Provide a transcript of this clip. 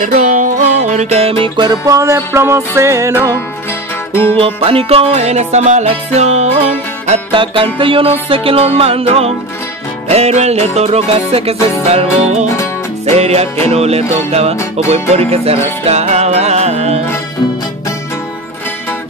Error que mi cuerpo de plomo cenó. Hubo pánico en esa mala acción. Atacante yo no sé quién los mandó, pero el Neto Roca sé que se salvó. Sería que no le tocaba o fue porque se arrastraba.